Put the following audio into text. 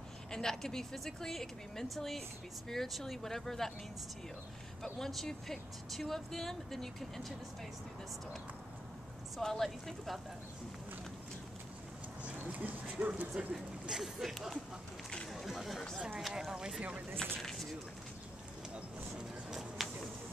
And that could be physically, it could be mentally, it could be spiritually, whatever that means to you. But once you've picked two of them, then you can enter the space through this door. So I'll let you think about that. Sorry, I always know where this is.